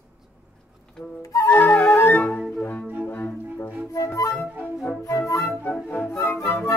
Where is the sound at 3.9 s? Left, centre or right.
Left.